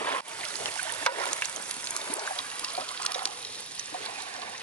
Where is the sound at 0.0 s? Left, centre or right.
Centre.